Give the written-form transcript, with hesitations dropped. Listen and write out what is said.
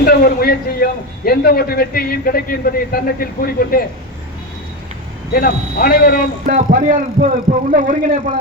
எந்த ஒரு முயற்சியும் எந்த ஒரு வெற்றியும் கிடைக்கும் என்பதை தருணத்தில் கூறிக்கொண்டு அனைவரும் பணியாளர் உள்ள ஒருங்கிணைப்பாளர்.